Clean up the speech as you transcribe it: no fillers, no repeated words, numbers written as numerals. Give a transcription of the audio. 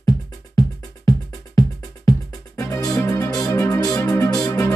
(no speech)